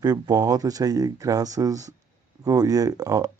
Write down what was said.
पे बहुत अच्छा ये ग्रासेस को ये।